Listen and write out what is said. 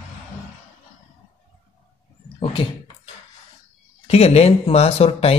Okay, ठीक है, length, मास और टाइम।